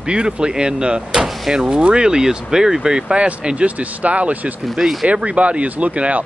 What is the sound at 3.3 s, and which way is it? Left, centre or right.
Speech, right.